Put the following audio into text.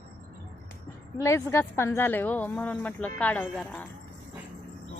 लयच गचपण झालंय हो, म्हणून म्हटलं काढावं जरा.